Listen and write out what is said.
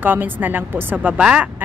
Comments na lang po sa baba.